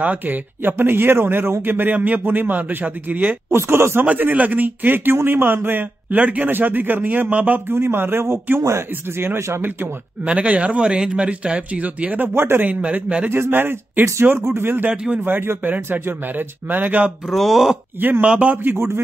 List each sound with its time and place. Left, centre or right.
0.0 s a man's voice: right
2.0 s a man's voice: right
3.5 s speech: right
4.0 s a man's voice: right
6.5 s a man's voice: right
7.6 s speech: right
10.2 s speech: right
12.4 s a man's voice: right
13.3 s speech: right
15.2 s a man's voice: right
17.3 s speech: centre
18.2 s a man's voice: right
18.6 s a man's voice: right